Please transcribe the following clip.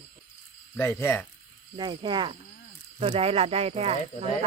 ได้แท้ ได้แท้ตัวใดล่ะได้แท้ ตัวใด น้อง